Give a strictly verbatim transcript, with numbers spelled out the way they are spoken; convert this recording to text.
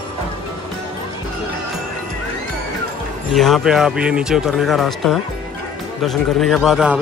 यहाँ पे आप ये नीचे उतरने का रास्ता है। दर्शन करने के बाद यहाँ।